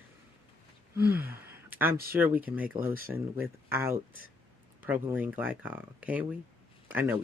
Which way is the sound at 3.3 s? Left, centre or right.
Centre.